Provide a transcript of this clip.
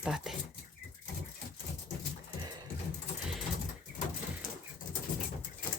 Стати.